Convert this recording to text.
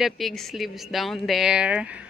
The pigs lives down there.